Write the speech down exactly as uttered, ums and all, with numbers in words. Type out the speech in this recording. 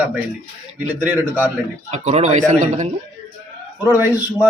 అబ్బాయి అండి. వీళ్ళిద్దరే రెండు కార్లు అండి. ఆ కుర్రోడు వయసు ఎంత ఉంటుందండి? కుర్రోడు వయసు సుమారు.